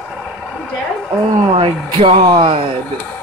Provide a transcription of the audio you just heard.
You dead? Oh my god.